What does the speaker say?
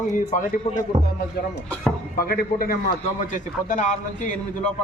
ఈ పగటి పూట కుడుతుంది జ్వరము. పగటి పూటనే మా దోమ వచ్చేసి పొద్దున 6 నుంచి 8 లోపల.